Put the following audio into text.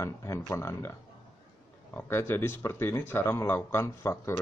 handphone Anda. Oke, jadi seperti ini cara melakukan factory.